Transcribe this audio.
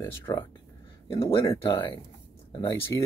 This truck in the wintertime. A nice heated